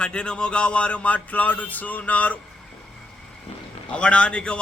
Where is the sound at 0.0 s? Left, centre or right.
Left.